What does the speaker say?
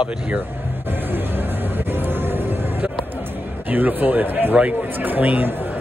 Love it here. Beautiful, it's bright, it's clean.